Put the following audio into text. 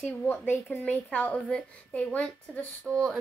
See what they can make out of it. They went to the store.